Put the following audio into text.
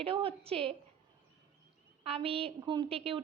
হচ্ছে আমি ঘুম থেকে।